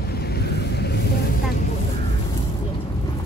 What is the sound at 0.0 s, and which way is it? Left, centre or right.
Vehicle, left.